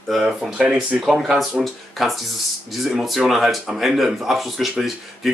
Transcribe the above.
vom Trainingsziel kommen kannst und kannst diese Emotionen halt am Ende im Abschlussgespräch.